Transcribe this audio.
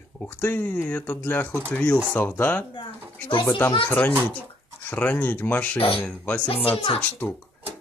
Ух ты, это для Hot Wheels'ов, да? Да. Чтобы там хранить машины. 18 штук.